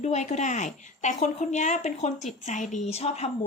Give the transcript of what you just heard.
ด้วยก็ได้ แต่คนคนนี้เป็นคนจิตใจดีชอบทำบุญ